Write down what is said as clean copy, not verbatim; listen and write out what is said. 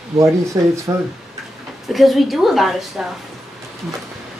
Why do you say it's fun? Because we do a lot of stuff.